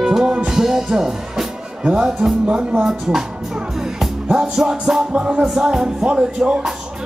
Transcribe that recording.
Wochen später, der alte Mann war tot. Herzschlag sagt man und es sei ein Vollidiot.